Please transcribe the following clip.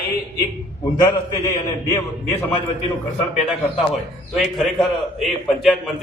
એ એક ઊંધા રસ્તે જઈ અને બે બે સમાજ વચ્ચેનું ઘર્ષણ પેદા કરતા હોય તો એ ખરેખર એ પંચાયત મંત્રી.